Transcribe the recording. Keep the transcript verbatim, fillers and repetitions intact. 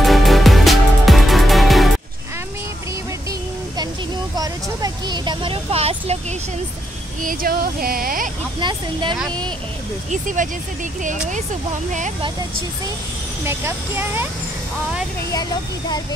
ଆମେ pre wedding continue କରୁଛୁ। ବାକି ଏଇଟା ଆମର ଫାର୍ଷ୍ଟ ଲୋକେସନ୍। ये जो है इतना सुंदर, मैं इसी वजह से दिख रही हूँ। ये शुभम है, बहुत अच्छे से मेकअप किया है और भैया लोग इधर।